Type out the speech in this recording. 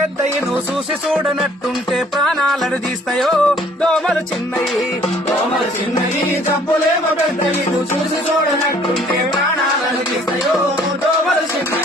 పెద్దయి నువ్వు చూసి చూడనట్టుంటే ప్రాణాలను తీస్తాయో దోమలు చిన్నయి. దోమలు చిన్నయి జబ్బులేమో పెద్దయి, నువ్వు చూసి చూడనట్టుంటే ప్రాణాలను తీస్తాయో దోమలు చిన్నయి.